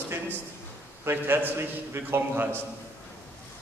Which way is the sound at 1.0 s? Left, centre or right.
Right.